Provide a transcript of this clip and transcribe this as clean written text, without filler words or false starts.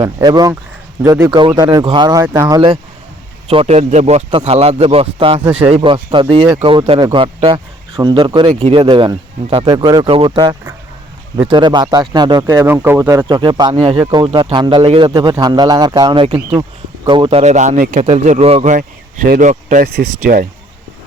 এবং যদি কবুতরের ঘর হয় তাহলে চটের যে বস্তা, থালার যে বস্তা আছে সেই বস্তা দিয়ে কবুতরের ঘরটা সুন্দর করে ঘিরে দেবেন, যাতে করে কবুতর ভিতরে বাতাস না ঢোকে এবং কবুতরের চোখে পানি আসে, কবুতর ঠান্ডা লেগে যেতে পারে। ঠান্ডা লাগার কারণে কিন্তু কবুতরের রানীক্ষেতের যে রোগ হয় সেই রোগটাই সৃষ্টি হয়।